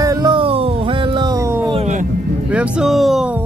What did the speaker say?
Hello, hello. ជំរាបសួរ។